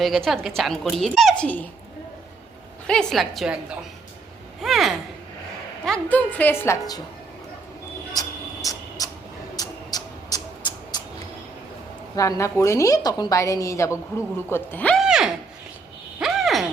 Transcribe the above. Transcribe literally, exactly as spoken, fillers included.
হয়ে গেছে, আজকে চান করিয়ে দিয়েছি, ফ্রেশ লাগছো একদম। হ্যাঁ, একদম ফ্রেশ লাগছো। রান্না করে নিয়ে তখন বাইরে নিয়ে যাব ঘুরু ঘুরু করতে। হ্যাঁ হ্যাঁ।